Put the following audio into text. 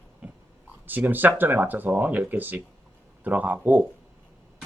지금 시작점에 맞춰서 10개씩 들어가고.